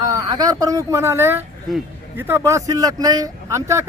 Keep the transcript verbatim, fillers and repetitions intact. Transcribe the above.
आगार प्रमुख म्हणाले, इथं बस शिल्लक नाही आमच्या.